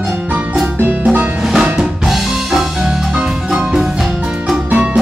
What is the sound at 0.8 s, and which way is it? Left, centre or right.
Music, right.